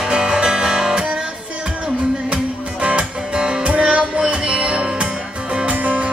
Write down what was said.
And I feel lonely when I'm with you.